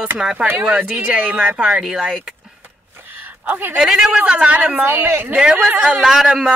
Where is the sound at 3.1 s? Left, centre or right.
Right.